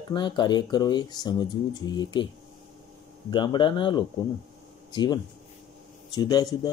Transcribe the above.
ના કાર્યકરોએ સમજવું જોઈએ કે ગામડાના લોકોનું જીવન જુદા જુદા.